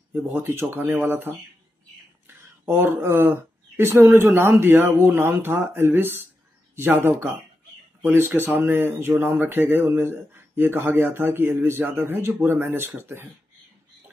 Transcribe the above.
ये बहुत ही चौंकाने वाला था। और इसमें उन्होंने जो नाम दिया वो नाम था एल्विश यादव का। पुलिस के सामने जो नाम रखे गए उनमें ये कहा गया था कि एल्विश यादव हैं जो पूरा मैनेज करते हैं।